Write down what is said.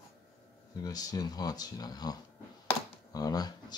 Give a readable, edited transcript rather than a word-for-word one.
这个线画起来哈。好，来。